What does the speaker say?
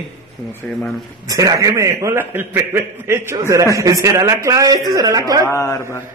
No sé, mano. ¿Será que me dejo el pelo en pecho? ¿Será la clave esto? ¿Será la clave? Barba.